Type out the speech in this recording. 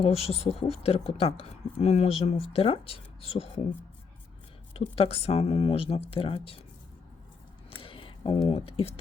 Що суху втирку, так, ми можемо втирати суху. Тут так само можна втирати. От. І